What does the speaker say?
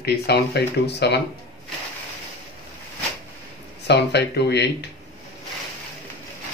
7527, 7528.